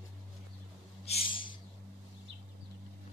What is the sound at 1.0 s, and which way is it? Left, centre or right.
Owl, left.